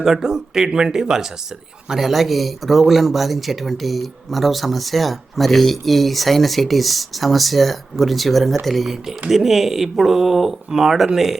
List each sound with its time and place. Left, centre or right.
0.0 s speech: centre